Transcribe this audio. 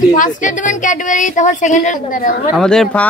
ফার্স্টে দেবেন ক্যাডবেরি, তারপর সেকেন্ডে আমাদের।